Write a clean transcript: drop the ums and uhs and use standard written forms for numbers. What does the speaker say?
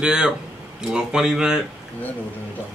Yeah, a little funny drink. Yeah, I know what you're talking.